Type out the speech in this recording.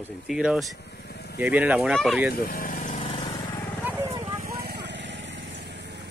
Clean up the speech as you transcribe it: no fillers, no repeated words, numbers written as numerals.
Centígrados. Y ahí viene la mona corriendo.